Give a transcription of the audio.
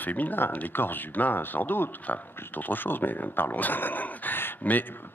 Féminin, les corps humains sans doute, enfin plus d'autres choses, mais parlons. Mais